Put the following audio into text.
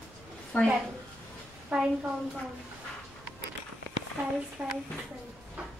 Fine. Fine, count, count. Spell, spell, spell.